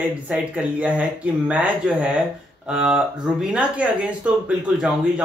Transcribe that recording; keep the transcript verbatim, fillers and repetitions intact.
Decide कर लिया है कि मैं जो है रुबीना के अगेंस्ट तो बिल्कुल जाऊंगी।